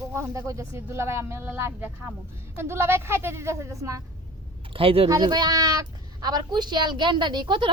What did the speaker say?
কখন থেকে কইতেছি দুলাভাই আমি লাঠিটা খামু, দুলাভাই খাইতে দিতেছে না। খাইতে খালি কই আখ আবার কুশিয়াল গেন্ডা দি কত।